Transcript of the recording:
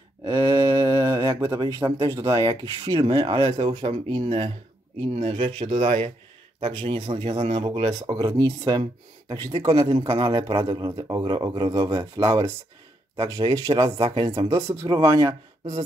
Jakby to powiedzieć, tam też dodaję jakieś filmy, ale to już tam inne rzeczy dodaję. Także nie są związane w ogóle z ogrodnictwem. Także tylko na tym kanale Porady Ogrodowe Flowers. Także jeszcze raz zachęcam do subskrybowania, do